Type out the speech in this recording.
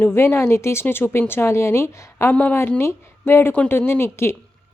నువ్వే నా నితీష్ని చూపించాలి అని అమ్మవారిని వేడుకుంటుంది నిక్కి.